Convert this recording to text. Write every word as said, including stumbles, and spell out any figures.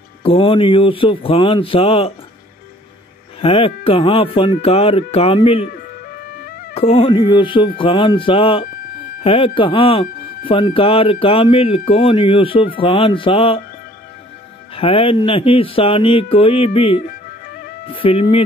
कौन यूसुफ खान सा है कहाँ फनकार कामिल, कौन यूसुफ खान सा है कहाँ फनकार कामिल, कौन यूसुफ खान सा है नहीं सानी कोई भी फिल्मी।